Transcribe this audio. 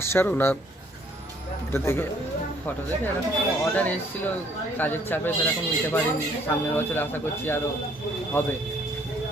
আসছে আরও না এটা দেখে? ফটো দেখে এরকম অর্ডার এসেছিলো, কাজের চাপে সেরকম নিতে পারিনি। সামনের বছর আশা করছি আরও হবে।